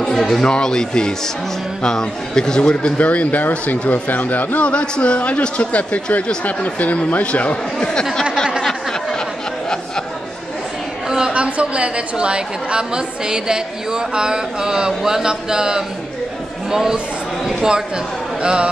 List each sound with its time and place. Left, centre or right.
0.2 s a man's voice: centre
2.7 s speech: left
4.6 s a man's voice: left
7.9 s a man's voice: centre
11.1 s a sound: centre
11.4 s a woman's voice: right; by 17.0 s centre
18.4 s speech: right